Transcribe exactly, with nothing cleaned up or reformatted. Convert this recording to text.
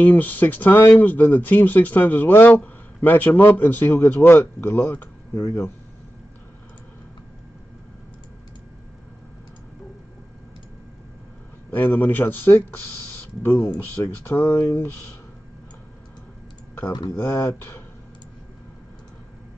Six times, then the team six times as well. Match them up and see who gets what. Good luck. Here we go. And the money shot six. Boom, six times. Copy that.